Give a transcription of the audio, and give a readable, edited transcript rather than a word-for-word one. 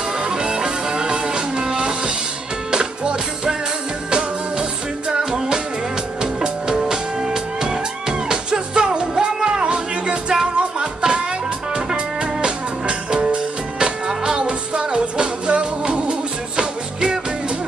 Bought your brand new car, sweet diamond ring. Just a woman, you get down on my thing. I always thought I was one of those who's always giving.